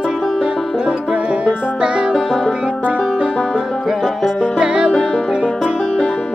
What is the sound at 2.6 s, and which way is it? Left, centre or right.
Music, right.